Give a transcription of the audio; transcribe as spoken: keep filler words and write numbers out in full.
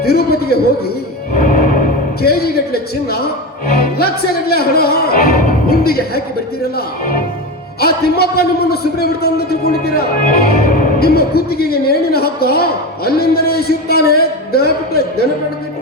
ತಿರುಪತಿಗೆ ಹೋಗಿ ಕೆಜಿ ಗಟ್ಟಲೆ ಚಿನ್ನ, ಲಕ್ಷ ಗಟ್ಟಲೆ ಹಣ ಹುಂಡಿಗೆ ಹಾಕಿ ಬರ್ತೀರಲ್ಲ, ಆ ತಿಮ್ಮಪ್ಪ ನಿಮ್ಮನ್ನು ಸುಮ್ಮನೆ ಬಿಡ್ತಾನಂತ ತಿಳ್ಕೊಂಡಿದ್ದೀರಾ? ನಿಮ್ಮ ಕುತ್ತಿಗೆಗೆ ನೇಣಿನ ಹಗ್ಗ ಅಲ್ಲಿಂದಲೇ ಸಿಗ್ತಾನೆ. ನೆನಪಿಟ್ಟ ನೆನಪಿಟ್ಟು.